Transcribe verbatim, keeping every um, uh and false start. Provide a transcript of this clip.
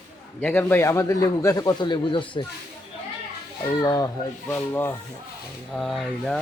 দেখেন ভাই, আমাদের লেবু গাছে কত লেবু যাচ্ছে। আল্লাহ আকবার, আল্লাহ।